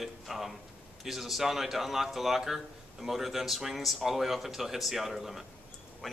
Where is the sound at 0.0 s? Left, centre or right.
Centre.